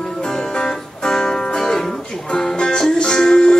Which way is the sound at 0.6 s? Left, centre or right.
Centre.